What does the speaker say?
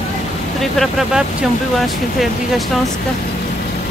Której praprababcią była święta Jadwiga Śląska.